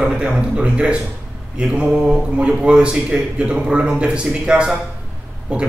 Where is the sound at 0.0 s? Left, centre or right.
Centre.